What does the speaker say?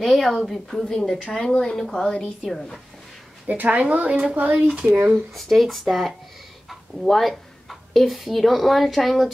Today I will be proving the triangle inequality theorem. The triangle inequality theorem states that if you don't want a triangle